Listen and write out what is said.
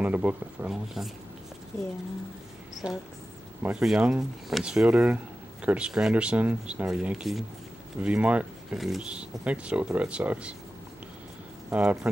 Wanted a booklet for a long time. Yeah, sucks. Michael Young, Prince Fielder, Curtis Granderson, who's now a Yankee, V-Mart, who's I think still with the Red Sox. Prince.